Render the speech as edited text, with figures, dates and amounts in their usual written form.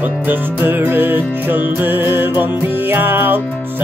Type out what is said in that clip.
But the spirit shall live on the outside.